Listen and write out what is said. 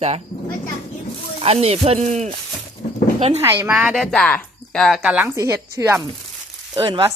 จ้ะ มาจากญี่ปุ่น อันนี้เพิ่นให้มาเด้อจ้ะก็กำลังสิเฮ็ดเชื่อม เอิ้นว่า